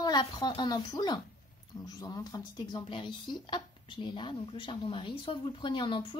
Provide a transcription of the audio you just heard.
On la prend en ampoule. Donc, je vous en montre un petit exemplaire ici. Hop, je l'ai là, donc le chardon-marie. Soit vous le prenez en ampoule,